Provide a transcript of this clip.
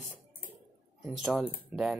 Install, then.